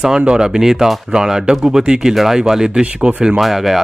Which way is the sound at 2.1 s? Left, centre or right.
Centre.